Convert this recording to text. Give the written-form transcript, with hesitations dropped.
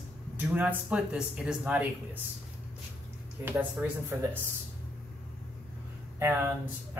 Do not split this, it is not aqueous. Okay, that's the reason for this. And